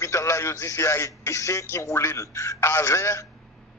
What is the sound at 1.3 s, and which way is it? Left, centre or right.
A man's voice, left.